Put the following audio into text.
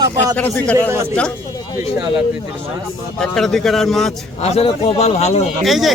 এক কাটা দুই কাটার মাছটা, এক কাটা দুই কাটার মাছ। আসলে কপাল ভালো। এই যে।